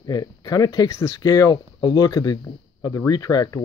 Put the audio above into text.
It kind of takes the scale, a look of the Retrakt